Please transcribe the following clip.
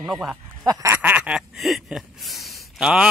Nút à. Đó.